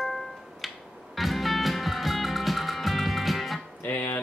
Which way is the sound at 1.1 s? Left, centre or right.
Centre.